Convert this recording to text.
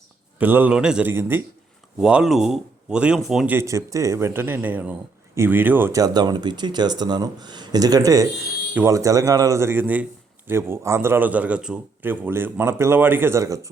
పిల్లల్లోనే జరిగింది. వాళ్ళు ఉదయం ఫోన్ చేసి చెప్తే వెంటనే నేను ఈ వీడియో చేద్దామనిపించి చేస్తున్నాను. ఎందుకంటే ఇవాళ తెలంగాణలో జరిగింది, రేపు ఆంధ్రాలో జరగచ్చు, రేపు మన పిల్లవాడికే జరగచ్చు.